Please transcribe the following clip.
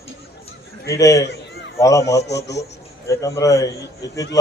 ಕ್ರೀಡೆ ಬಹಳ ಮಹತ್ವದ್ದು. ಯಾಕಂದ್ರೆ ಇತ್ತಿತ್ತಲ.